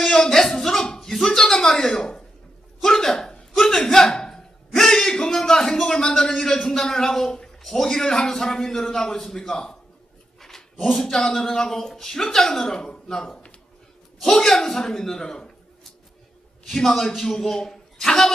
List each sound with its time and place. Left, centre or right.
0.1 s a sound: centre
6.7 s a man's voice: centre
10.4 s dog: centre
11.1 s a man's voice: centre
16.6 s a man's voice: centre